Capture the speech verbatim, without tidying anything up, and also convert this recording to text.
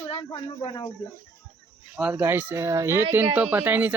और गाइस, ये तीन तो पता ही नहीं।